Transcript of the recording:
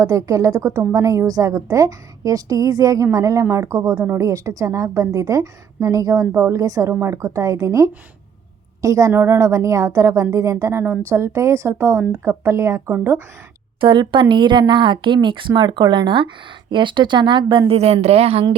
ಅದಕ್ಕೆಲ್ಲದಕ್ಕೂ ತುಂಬಾ ಯೂಸ್ ಆಗುತ್ತೆ. ಎಷ್ಟು ಈಸಿಯಾಗಿ ಮನೇಲೇ ಮಾಡ್ಕೋಬೋದು ನೋಡಿ, ಎಷ್ಟು ಚೆನ್ನಾಗಿ ಬಂದಿದೆ. ನಾನೀಗ ಒಂದು ಬೌಲ್ಗೆ ಸರ್ವ್ ಮಾಡ್ಕೋತಾ ಇದ್ದೀನಿ. ಈಗ ನೋಡೋಣ ಬನ್ನಿ ಯಾವ ಥರ ಬಂದಿದೆ ಅಂತ. ನಾನು ಒಂದು ಸ್ವಲ್ಪ ಸ್ವಲ್ಪ ಒಂದು ಕಪ್ಪಲ್ಲಿ ಹಾಕ್ಕೊಂಡು ಸ್ವಲ್ಪ ನೀರನ್ನು ಹಾಕಿ ಮಿಕ್ಸ್ ಮಾಡ್ಕೊಳ್ಳೋಣ. ಎಷ್ಟು ಚೆನ್ನಾಗಿ ಬಂದಿದೆ ಅಂದರೆ ಅಂಗಡಿ.